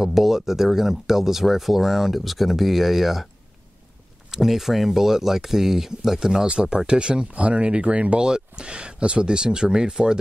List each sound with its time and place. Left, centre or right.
0.0 s speech: centre
4.3 s speech: centre
6.4 s speech: right